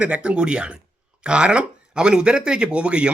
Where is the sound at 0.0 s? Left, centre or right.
Right.